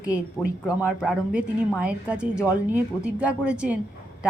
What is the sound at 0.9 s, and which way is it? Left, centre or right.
A woman's voice, centre.